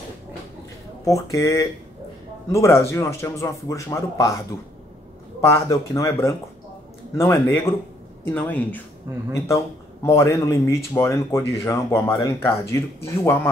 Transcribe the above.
Porque no Brasil nós temos uma figura chamada pardo. Pardo é o que não é branco, não é negro e não é índio. Então, moreno limite, moreno cor de jambo, amarelo encardido e o